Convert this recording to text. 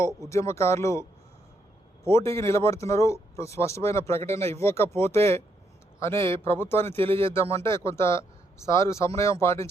ఉద్యమకారులు పోటీకి నిలబడుతున్నారు. స్పష్టమైన ప్రకటన ఇవ్వకపోతే అనే ప్రభుత్వాన్ని తెలియజేద్దామంటే కొంత సారు సమన్వయం పాటించ.